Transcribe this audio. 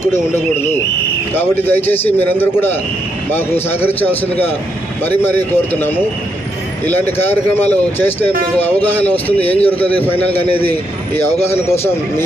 కూడా ఉండకూడదు. కాబట్టి దయచేసి మీరందరూ కూడా మాకు సహకరించాల్సిందిగా మరీ మరీ కోరుతున్నాము. ఇలాంటి కార్యక్రమాలు చేస్తే మీకు అవగాహన వస్తుంది, ఏం జరుగుతుంది ఫైనల్గా అనేది. ఈ అవగాహన కోసం మీ.